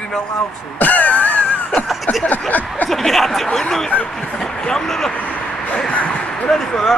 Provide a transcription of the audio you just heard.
Not loud. So you had to window it. Camera. Ready for that?